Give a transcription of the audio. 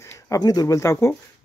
अपनी दुर्बलता को।